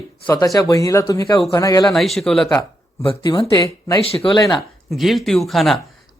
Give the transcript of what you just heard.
स्वतःच्या बहिणीला तुम्ही काय उखाणा घ्यायला नाही शिकवलं का? भक्ती म्हणते, नाही शिकवलंय ना, घेईल ती उखाणा.